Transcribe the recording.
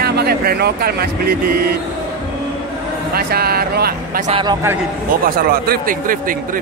Pakai brand lokal, Mas, beli di pasar lokal gitu. Oh, pasar lokal, thrifting.